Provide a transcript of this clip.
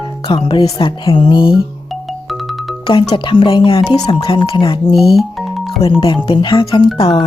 ของบริษัทแห่งนี้ การจัดทำรายงานที่สำคัญขนาดนี้ ควรแบ่งเป็น 5 ขั้นตอน